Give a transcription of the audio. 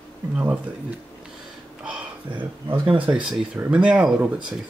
And I love that. I was going to say see-through. I mean, they are a little bit see-through.